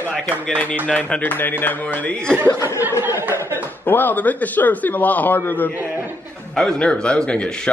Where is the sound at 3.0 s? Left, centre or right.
Right.